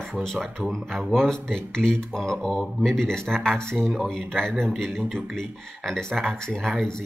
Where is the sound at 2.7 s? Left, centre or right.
Centre.